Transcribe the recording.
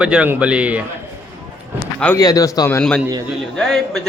બજરંગ બલી. આવી ગયા દોસ્તો અમે હનુમાનજી, જોઈ લ્યો. જય.